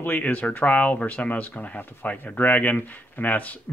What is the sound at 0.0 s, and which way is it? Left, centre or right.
Speech, left.